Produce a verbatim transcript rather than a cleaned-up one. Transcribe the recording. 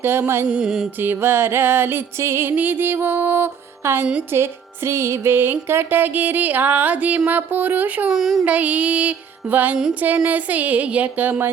మంచి వరాలిచ్చినిదివో అంచె శ్రీ వెంకటగిరి ఆదిమ పురుషుండై వంచన సేయక.